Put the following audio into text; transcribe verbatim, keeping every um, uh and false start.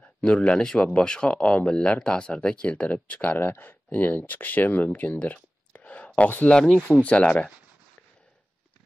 nurlanish va boshqa omillar ta'sirida keltirib chiqara chiqishi mumkindir. Oqsillarning funksiyalari.